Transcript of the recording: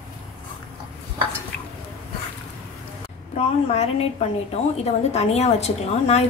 PRAN marinate பண்ணிட்டோம். இதை வந்து தனியாக வச்சுக்கலாம். நான்